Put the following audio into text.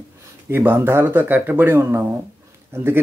ఈ బంధాలతో కట్టబడి ఉన్నాము. అందుకని.